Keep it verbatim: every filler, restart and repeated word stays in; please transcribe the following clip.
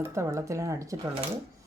തണുത്ത വെള്ളത്തിലാണ് അടിച്ചിട്ടുള്ളത്.